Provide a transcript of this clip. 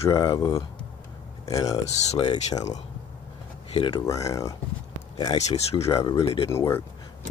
Screwdriver and a sledgehammer. Hit it around. And actually, screwdriver really didn't work.